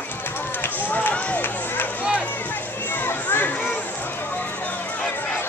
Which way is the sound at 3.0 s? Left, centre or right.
Left.